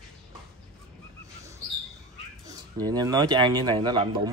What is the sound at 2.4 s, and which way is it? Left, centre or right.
A man's voice, centre.